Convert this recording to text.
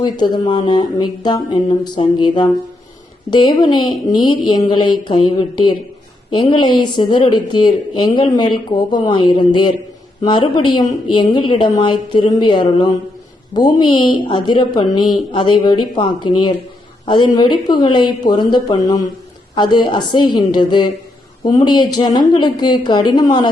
வித்ததுமான மிக்தாம் என்னும் சங்கீதம். தேவனே, நீர் எங்களை கைவிட்டீர், எங்களை சிதறடித்தீர், எங்கள் மேல் கோபமாயிருந்தீர். மறுபடியும் எங்களிடமாய் திரும்பி அருளும். பூமியை அதிர பண்ணி அதை வெடிப்பாக்கினீர். அதன் வெடிப்புகளை பொருந்த பண்ணும், அது அசைகின்றது. உம்முடைய ஜனங்களுக்கு கடினமான